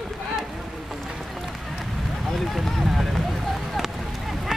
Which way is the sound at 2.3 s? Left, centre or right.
Centre.